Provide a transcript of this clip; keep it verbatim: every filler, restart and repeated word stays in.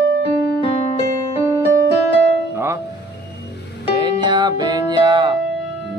နော်ဘယ်ညာဘယ်ညာ။